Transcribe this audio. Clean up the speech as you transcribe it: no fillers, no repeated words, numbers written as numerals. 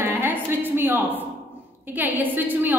आया है switch me off, ठीक है, ये स्विच मी।